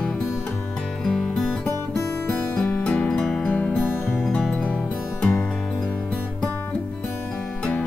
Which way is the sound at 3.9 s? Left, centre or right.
Left.